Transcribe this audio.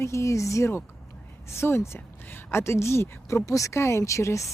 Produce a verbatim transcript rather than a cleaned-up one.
Зірок, сонця. А тоді пропускаємо через